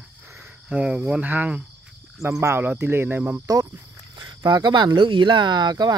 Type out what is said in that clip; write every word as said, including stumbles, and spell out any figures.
Uh, nguồn hàng đảm bảo là tỷ lệ nảy mầm tốt. Và các bạn lưu ý là các bạn.